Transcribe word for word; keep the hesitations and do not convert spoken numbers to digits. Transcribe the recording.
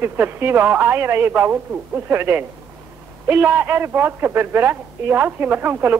Tartiiba oo aayar ayay baabuurtu u socdeen ilaa airportka Berbera iyo halkii marxuumka lagu.